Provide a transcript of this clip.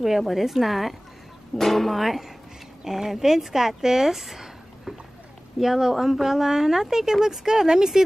Real, but it's not. Walmart. And Vince got this yellow umbrella, and I think it looks good. Let me see.